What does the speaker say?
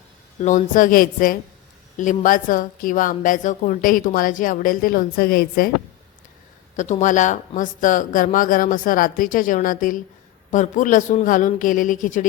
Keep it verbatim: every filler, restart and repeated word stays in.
लोणचं घ्यायचं आहे, लिंबाचं किंवा आंब्याचं, कोणतेही तुम्हाला जे आवडेल ते लोणचं घ्यायचं आहे. तर तुम्हाला मस्त गरमागरम असं रात्रीच्या जेवणातील भरपूर लसूण घालून केलेली खिचडी.